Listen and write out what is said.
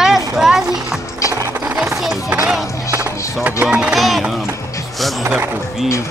Quase 360. Um salve, eu amo quem me ama. Expresso José Povinho.